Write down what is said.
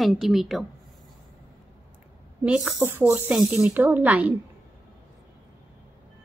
Centimeter. Make a 4 centimeter line.